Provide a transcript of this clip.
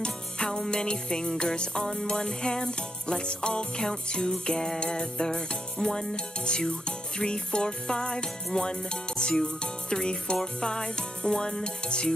How many fingers on one hand? Let's all count together. 1, 2, 3, 4, 5. 1, 2, 3, 4, 5. 1, 2.